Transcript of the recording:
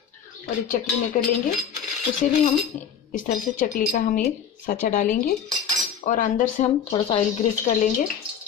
और एक चकली मेकर लेंगे, उसे भी हम इस तरह से चकली का हम ये साचा डालेंगे और अंदर से हम थोड़ा सा ऑयल ग्रीस कर लेंगे।